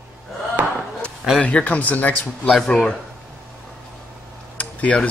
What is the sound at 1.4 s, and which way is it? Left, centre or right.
Speech, left.